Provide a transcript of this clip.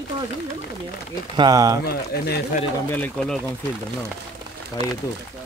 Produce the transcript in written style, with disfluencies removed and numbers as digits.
Ah. No, es necesario cambiarle el color con filtro, no. Para YouTube.